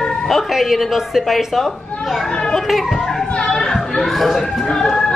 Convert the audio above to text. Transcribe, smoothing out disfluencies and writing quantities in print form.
Okay, you gonna go sit by yourself? Yeah. Okay.